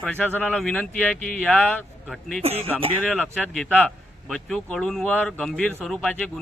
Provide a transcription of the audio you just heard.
प्रशासनाला विनंती आहे की या घटनेची गांभीर्य लक्षात घेता बच्चू कडूंवर गंभीर स्वरूपाचे गुन्हे.